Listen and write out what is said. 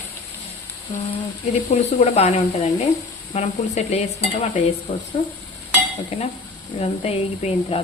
ఇది పులుసు కూడా బాగానే ఉంటుందండి. మనం పులుసు ఎట్లా చేసుకుంటామో అట్లా చేసుకోవచ్చు. ఓకేనా? ఇదంతా వేగిపోయిన తర్వాత.